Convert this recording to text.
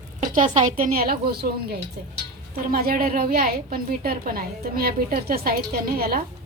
च्या साहित्याने याला घोसळून घ्यायचं आहे. तर माझ्याकडे रवी आहे पण बीटर पण आहे, तर मी या बीटरच्या साहित्याने याला.